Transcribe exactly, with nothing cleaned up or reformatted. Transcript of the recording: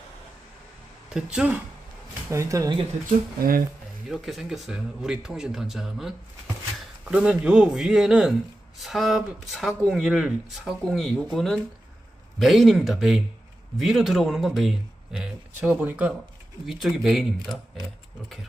됐죠? 네, 인터넷 연결 됐죠? 예. 이렇게 생겼어요. 우리 통신 단자는. 그러면 요 위에는 사, 사공일, 사공이 요거는 메인입니다. 메인. 위로 들어오는 건 메인. 예, 제가 보니까 위쪽이 메인입니다. 예, 이렇게.